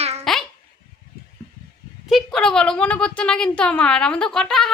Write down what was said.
এই ঠিক করে বলো, মনে পড়ছে না কিন্তু আমার। আমাদের কটা?